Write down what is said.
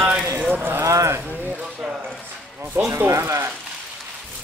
Tonto.